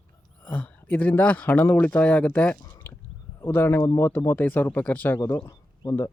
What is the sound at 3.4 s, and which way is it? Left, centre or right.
Speech, left.